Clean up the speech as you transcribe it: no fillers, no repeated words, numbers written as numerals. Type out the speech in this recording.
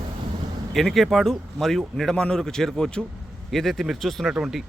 ఎనికేపాడు మరియు నిడమానూరుకు చేరుకోవచ్చు. ఏదైతే మీరు చూస్తున్నటువంటి